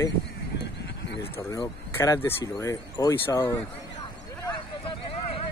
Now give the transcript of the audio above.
En el torneo Crack de Siloé, hoy sábado.